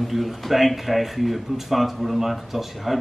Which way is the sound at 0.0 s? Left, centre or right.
Centre.